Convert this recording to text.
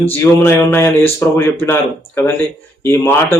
జీవమునై ఉన్నాయని యేసు ప్రభు చెప్పినారు కదండి. ఈ మాట.